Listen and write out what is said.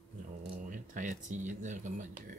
哦，一睇就知啦，咁嘅樣。